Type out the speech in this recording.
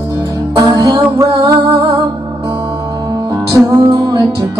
I have run to let you.